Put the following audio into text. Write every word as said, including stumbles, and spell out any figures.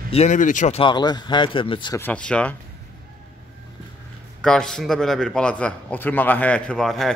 Yeni bir iki otaqlı həyət evimiz çıxıb satışa. Qarşısında belə bir balaca oturmağa həyəti var. Həyət.